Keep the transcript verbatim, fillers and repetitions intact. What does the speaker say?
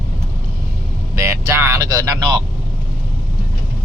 แดดจ้าเหลือเกินด้านนอก